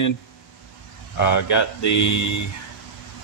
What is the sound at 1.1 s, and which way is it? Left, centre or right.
Speech, left.